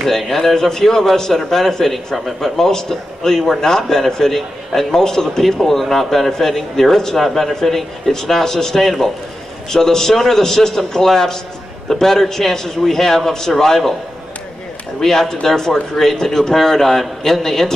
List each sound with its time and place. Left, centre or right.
0.6 s a man's voice: centre
4.3 s a man's voice: centre
4.9 s a man's voice: centre
7.2 s a man's voice: centre
15.0 s a man's voice: centre